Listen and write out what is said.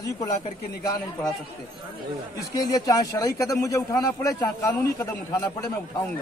को ला करके निगाह नहीं पढ़ा सकते। इसके लिए चाहे शरई कदम मुझे उठाना पड़े, चाहे कानूनी कदम उठाना पड़े, मैं उठाऊंगा।